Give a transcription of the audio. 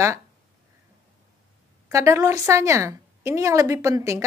Kadaluarsanya. Ini yang lebih penting.